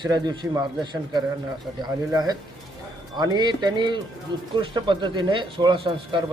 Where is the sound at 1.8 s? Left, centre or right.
Centre.